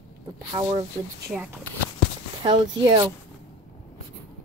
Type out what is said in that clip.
The power of the jacket tells you.